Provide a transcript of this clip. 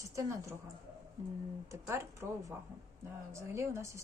Частина друга. Тепер про увагу. Взагалі у нас